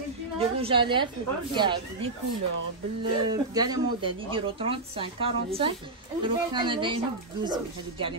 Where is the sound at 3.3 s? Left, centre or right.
Centre.